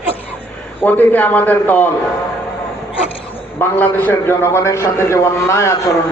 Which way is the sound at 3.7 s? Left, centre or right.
Left.